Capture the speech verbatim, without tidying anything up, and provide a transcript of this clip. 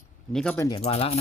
อันนี้ก็เป็นเหรียญวาระ